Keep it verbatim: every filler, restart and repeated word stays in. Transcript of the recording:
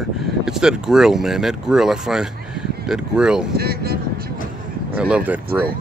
It's that grill, man. That grill, I find that grill. I love that grill.